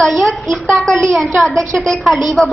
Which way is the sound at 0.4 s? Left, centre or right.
Centre.